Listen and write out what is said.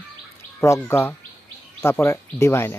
progga, tarpore divine.